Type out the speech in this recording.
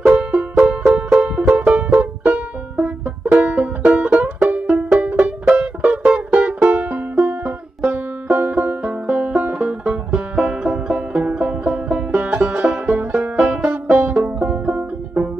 (no speech)